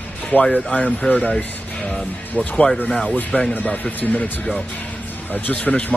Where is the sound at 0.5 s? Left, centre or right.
Left.